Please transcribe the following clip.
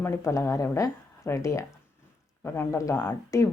മണി പലഹാരം ഇവിടെ റെഡിയാണ്. അപ്പോൾ കണ്ടല്ലോ,.